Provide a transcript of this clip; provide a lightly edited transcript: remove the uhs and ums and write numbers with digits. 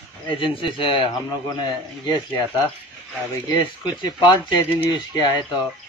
Agency से हम लोगों ने गैस लिया था। अभी गैस कुछ 5-6 दिन यूज किया है तो।